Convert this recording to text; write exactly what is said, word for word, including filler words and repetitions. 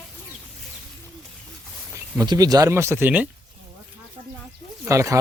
Madhubhai, jar મસ્ત થઈ ને કાલ.